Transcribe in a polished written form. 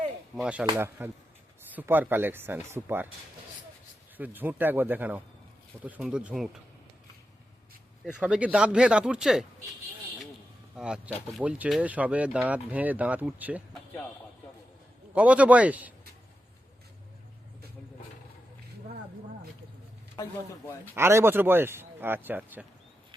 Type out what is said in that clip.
মাশাল্লাহ, super collection, super. শুধু ঝুঁটটা একবার দেখে নাও, কত সুন্দর ঝুঁট। এ সবে কি দাঁত ভেঙে দাঁত উঠছে? আচ্ছা, তো বলছে সবে দাঁত ভেঙে দাঁত উঠছে। ক বছর বয়স? 2.5 বছর বয়স। আচ্ছা আচ্ছা।